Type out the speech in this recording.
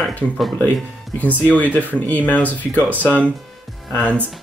Acting properly. You can see all your different emails if you've got some, and